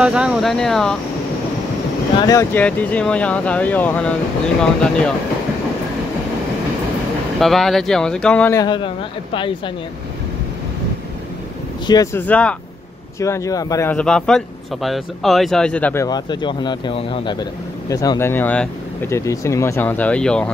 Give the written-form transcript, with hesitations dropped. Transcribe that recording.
235单电哦，那了解迪士尼梦想才会有，可能灵光战力哦。拜拜，再见，我是刚刚联合长的113年7月14号7晚9晚8点28分，说白的是21424台北发，这就看到天王看台北的135单电哦，了解迪士尼梦想才会有。